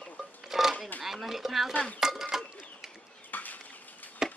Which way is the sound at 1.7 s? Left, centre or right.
Left.